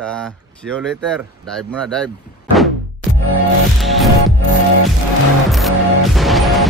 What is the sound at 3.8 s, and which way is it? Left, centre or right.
Music, centre.